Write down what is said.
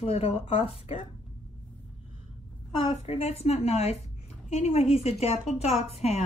Little Oscar. Oscar, that's not nice. Anyway, he's a dappled dachshund.